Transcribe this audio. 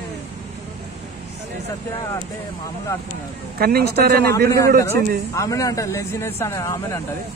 శ్రీ సత్య అంటే మామూలుగా ఆడుతున్నారు. కన్నింగ్ స్టార్ అనే బిరుదు కూడా వచ్చింది. ఆమెనే అంటారు లెజినెస్ అని ఆమెనే అంటది.